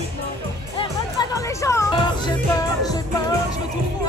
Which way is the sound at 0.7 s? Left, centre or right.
Centre.